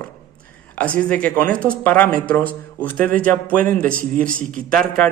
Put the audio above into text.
Así es de que con estos parámetros ustedes ya pueden decidir si quitar caries.